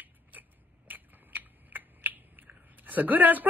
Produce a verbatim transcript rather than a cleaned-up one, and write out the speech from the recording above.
It's a good ass.